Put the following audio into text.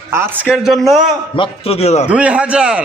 আজকের জন্য মাত্র 2000। 2000।